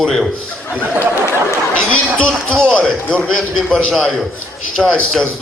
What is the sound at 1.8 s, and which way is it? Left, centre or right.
Speech, left.